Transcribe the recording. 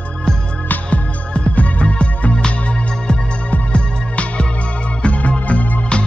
(no speech)